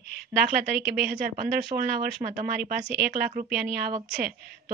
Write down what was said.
દાખલા તરીકે 2015-16ના વર્ષમાં તમારી પાસે 1 લાખ રૂપિયાની આવક છે. તો